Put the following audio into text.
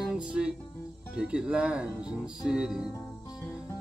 Picket lines and sit-ins.